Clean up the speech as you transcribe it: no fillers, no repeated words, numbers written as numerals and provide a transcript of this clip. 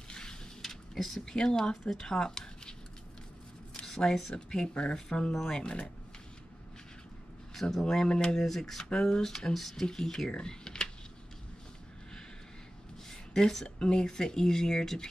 is to peel off the top slice of paper from the laminate. So the laminate is exposed and sticky here. This makes it easier to